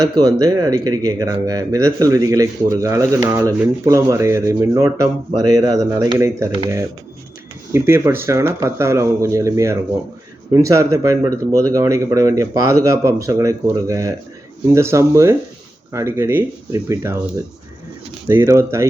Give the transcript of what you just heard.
கணக்கு வந்து அடிக்கடி கேட்குறாங்க. மிதத்தல் விதிகளை கூறுக. அலகு 4 மின்புலம் வரையறு, மின்னோட்டம் வரையறு, அதன் அலகினை தருக. இப்பயே படிச்சிட்டாங்கன்னா 10ஆவதுல அவங்களுக்கு கொஞ்சம் எளிமையாக இருக்கும். மின்சாரத்தை பயன்படுத்தும் போது கவனிக்கப்பட வேண்டிய பாதுகாப்பு அம்சங்களை கூறுக. இந்த சம்மு அடிக்கடி ரிப்பீட் ஆகுது. இந்த 25.